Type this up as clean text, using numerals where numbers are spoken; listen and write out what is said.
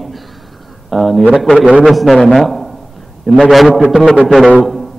ఎరగదీస్తున్నారైనా. ఇందాక ఎవరు ట్విట్టర్లో పెట్టాడు.